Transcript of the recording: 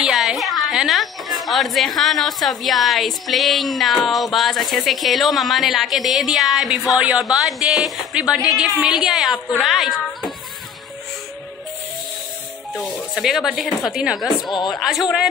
है ना। और जेहान और सबिया is playing now. बस अच्छे से खेलो, मम्मा ने लाके दे दिया है before your birthday, pre birthday gift मिल गया है आपको, राइट। तो सबिया का बर्थडे है 13 अगस्त और आज हो रहा है।